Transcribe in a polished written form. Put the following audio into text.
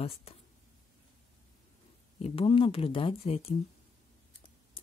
И будем наблюдать за этим.